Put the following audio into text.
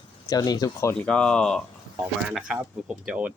เจ้าหนี้ทุกคนก็ขอมานะครับผมจะโอน